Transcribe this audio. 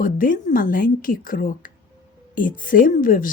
Один маленький крок. І цим ви вже.